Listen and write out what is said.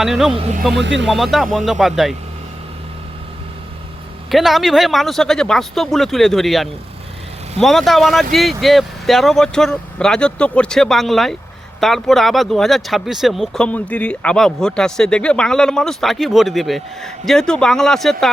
মাননীয় মুখ্যমন্ত্রী মমতা বন্দ্যোপাধ্যায়। কেন আমি ভাই মানুষের কাছে বাস্তবগুলো তুলে ধরি। আমি মমতা ব্যানার্জি যে 13 বছর রাজত্ব করছে বাংলায়, তারপর আবার 2026-এ মুখ্যমন্ত্রী আবার ভোট আসছে, দেখবে বাংলার মানুষ তাকেই ভোট দেবে, যেহেতু বাংলা সে তার।